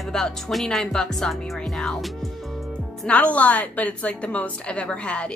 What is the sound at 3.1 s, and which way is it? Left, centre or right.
A woman's voice, centre.